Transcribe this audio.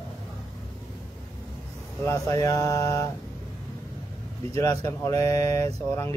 Setelah saya dijelaskan oleh seorang.